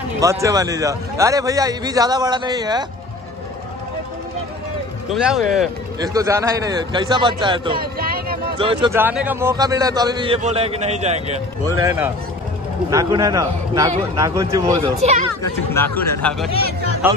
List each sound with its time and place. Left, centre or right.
0.2 s a man's voice: centre
5.1 s speech: centre
6.0 s a man's voice: centre
7.8 s a sound: right
8.5 s speech: right
8.9 s a man's voice: centre; by 11.3 s right
11.7 s a man's voice: centre
15.0 s speech: right
15.7 s a man's voice: centre
17.0 s a man's voice: centre